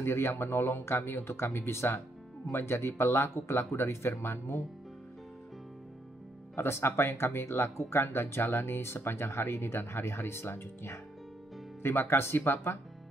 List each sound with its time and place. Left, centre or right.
0.0 s speech: left
6.5 s speech: left